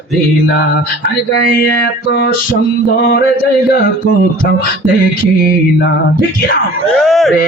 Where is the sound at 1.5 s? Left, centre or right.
Left.